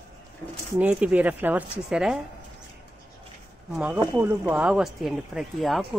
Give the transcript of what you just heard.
నేతి బీర ఫ్లవర్స్ చూసారా, మగ పూలు బాగా వస్తాయండి. ప్రతి ఆకు.